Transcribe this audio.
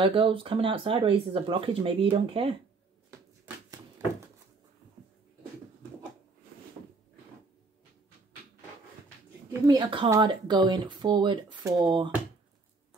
Virgo's coming out sideways is a blockage. Maybe you don't care. Give me a card going forward for